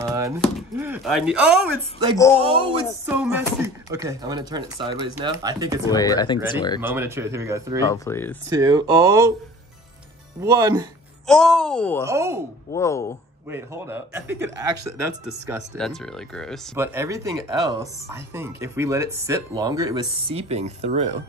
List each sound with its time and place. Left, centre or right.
0.0 s speech: centre
2.4 s speech: centre
5.9 s speech: centre
7.0 s speech: centre
7.9 s speech: centre
8.5 s speech: centre
10.4 s speech: centre
11.2 s speech: centre
12.7 s speech: centre
13.5 s speech: centre
15.3 s speech: right
15.7 s speech: centre